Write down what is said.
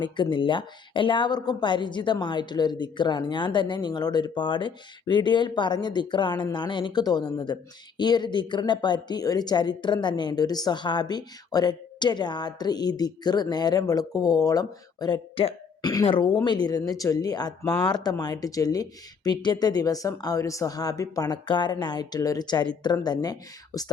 കാണിക്കുന്നില്ല. എല്ലാവർക്കും പരിചിതമായിട്ടുള്ളൊരു ദിക്റാണ്. ഞാൻ തന്നെ നിങ്ങളോട് ഒരുപാട് വീഡിയോയിൽ പറഞ്ഞ ദിക്റാണെന്നാണ് എനിക്ക് തോന്നുന്നത്. ഈ ഒരു ദിക്റിനെ പറ്റി ഒരു ചരിത്രം തന്നെയുണ്ട്. ഒരു സ്വഹാബി ഒരൊറ്റ രാത്രി ഈ ദിക്ർ നേരം വെളുക്കുവോളം ഒരൊറ്റ റൂമിലിരുന്ന് ചൊല്ലി, ആത്മാർത്ഥമായിട്ട് ചൊല്ലി, പിറ്റത്തെ ദിവസം ആ ഒരു സ്വഹാബി പണക്കാരനായിട്ടുള്ളൊരു ചരിത്രം തന്നെ.